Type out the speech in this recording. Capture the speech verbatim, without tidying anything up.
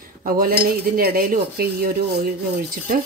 അതുപോലെ തന്നെ ഇതിന്റെ ഇടയിലും ഒക്കെ ഈ ഒരു ഓയിൽ ഒഴിച്ചിട്ട്.